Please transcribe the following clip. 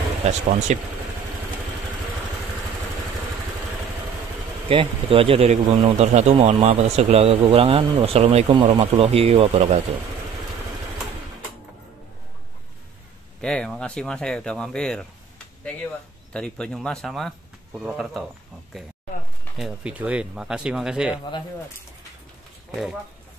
Responsif. Oke, itu aja dari Kebumen Motor 1. Mohon maaf atas segala kekurangan. Wassalamualaikum warahmatullahi wabarakatuh. Oke, makasih Mas ya udah mampir. Thank you, Pak. Dari Banyumas sama Purwokerto. Oke. Ya, videoin. Makasih, makasih. Ya, makasih, Mas. Oke.